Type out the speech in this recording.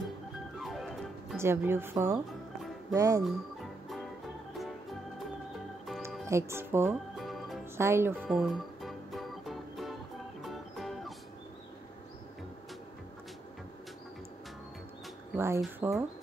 W for well. X for xylophone. Y for